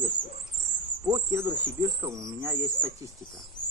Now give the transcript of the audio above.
По кедру сибирскому у меня есть статистика.